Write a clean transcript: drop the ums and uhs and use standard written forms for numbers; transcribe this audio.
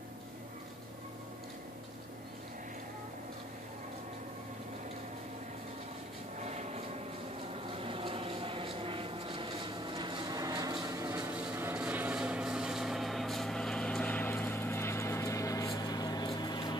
(no speech)